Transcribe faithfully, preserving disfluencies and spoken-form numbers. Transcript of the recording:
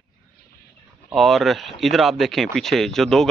और इधर आप देखें पीछे जो दो।